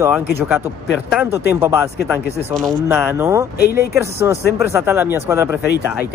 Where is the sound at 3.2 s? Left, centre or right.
Centre.